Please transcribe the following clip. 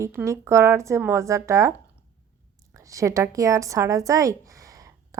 Picnic করার যে মজাটা, সেটা কি আর ছাড়া যায়?